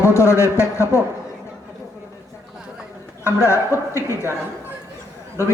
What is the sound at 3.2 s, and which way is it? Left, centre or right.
Speech, left.